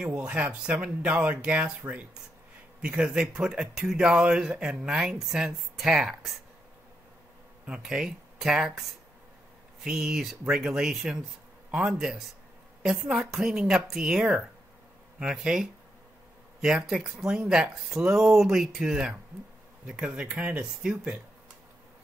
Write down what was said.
Will have $7 gas rates because they put a $2.09 tax. Okay, tax, fees, regulations on this. It's not cleaning up the air. Okay? You have to explain that slowly to them because they're kind of stupid.